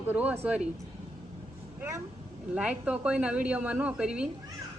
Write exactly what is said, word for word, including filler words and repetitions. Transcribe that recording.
કરું, sorry. Like તો કોઈના વિડીયોમાં ન કરવી.